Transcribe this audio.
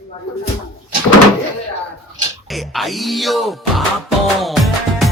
అయ్యో పాపం.